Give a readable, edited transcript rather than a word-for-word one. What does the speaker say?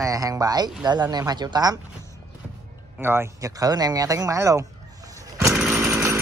Này hàng bãi để lên em 2,8 triệu. Rồi giật thử anh em nghe tiếng máy luôn.